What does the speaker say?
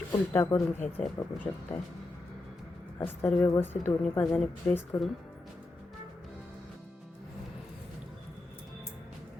उलटा करून घ्यायचा आहे. बघू शकताय, अस्तर व्यवस्थित दोन्ही बाजूने प्रेस करून.